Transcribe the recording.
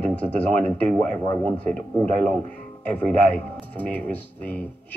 To design and do whatever I wanted all day long, every day. For me, it was the